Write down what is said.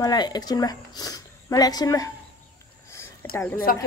मलाई एकछिनमा, मलाई एकछिनमा यता हालिदिनु।